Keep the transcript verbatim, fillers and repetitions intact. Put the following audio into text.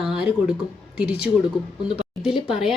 ആര് കൊടുക്കും, തിരിച്ചു കൊടുക്കും? ഒന്ന് ഇതിൽ പറയാൻ.